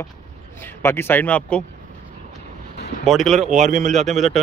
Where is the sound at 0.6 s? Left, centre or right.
Centre.